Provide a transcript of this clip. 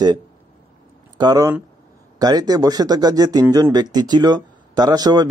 কারণ গাড়িতে বসে থাকা যে তিনজন ব্যক্তি ছিল তারা সবাই।